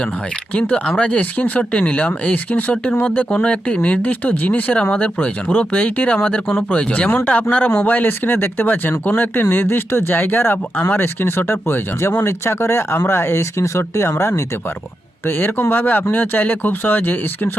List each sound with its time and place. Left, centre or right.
0.9 s speech: centre; by 14.4 s left
15.3 s speech: left